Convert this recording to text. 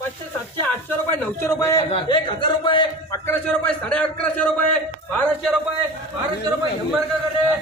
500, 700, 800 रुपये, 900 रुपये, 1000 रुपये, 1100 रुपये, 1150 रुपये, 1200 रुपये, 1200 रुपये. M mark.